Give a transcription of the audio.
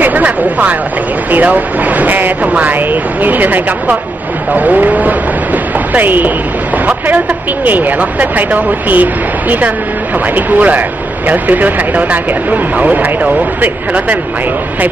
真係好快喎，成件事都同埋完全係感覺唔到，即係我睇到側邊嘅嘢咯，即係睇到好似醫生同埋啲姑娘有少少睇到，但係其實都唔係好睇到，即係係咯，即係唔係係。